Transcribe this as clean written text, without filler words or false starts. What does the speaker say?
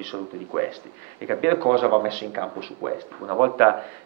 Salute di questi e capire cosa va messo in campo su questi. Una volta